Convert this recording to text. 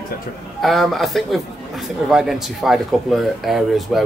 etc.? I think we've identified a couple of areas where